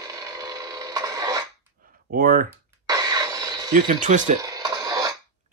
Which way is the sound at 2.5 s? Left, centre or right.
Centre.